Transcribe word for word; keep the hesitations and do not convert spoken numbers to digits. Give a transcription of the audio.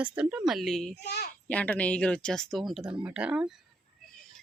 చేస్తుంటే మళ్ళీ వెంటనే ఎగిరి వచ్చేస్తూ ఉంటుంది అనమాట.